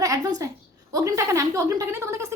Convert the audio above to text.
Advance নেয়, অগ্রিম টাকা নেয়। আমি কি অগ্রিম টাকা নেই তোমাদের কাছ থেকে?